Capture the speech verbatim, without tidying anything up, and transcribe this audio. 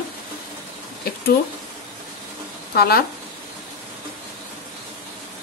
একটু কালার।